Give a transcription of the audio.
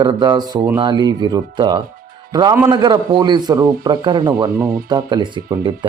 ಸೋನಾಲಿ ವಿರುದ್ಧ ರಾಮನಗರ ಪೊಲೀಸರು ಪ್ರಕರಣವನ್ನು ದಾಖಲಿಸಿಕೊಂಡಿದ್ದಾರೆ.